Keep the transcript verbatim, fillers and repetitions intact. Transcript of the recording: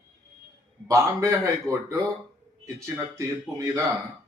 Bombay high court ఇచ్చిన తీర్పు మీద.